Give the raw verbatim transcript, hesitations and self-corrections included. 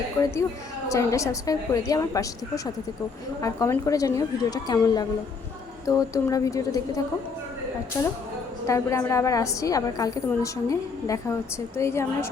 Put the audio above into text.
করে দিও, চ্যানেলটা সাবস্ক্রাইব করে দিও, আমার পাশে থেকো, সাথে থেকো, আর কমেন্ট করে জানিও ভিডিওটা কেমন লাগলো। তো তোমরা ভিডিওটা দেখতে থাকো, আর চলো তারপরে আমরা আবার আসছি, আবার কালকে তোমাদের সঙ্গে দেখা হচ্ছে। তো এই যে আমরা।